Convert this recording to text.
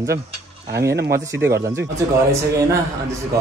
हामी होइन, म चाहिँ सिधै घर जान्छु। म चाहिँ घर आइसकेँ होइन, अनि त्यसपछि।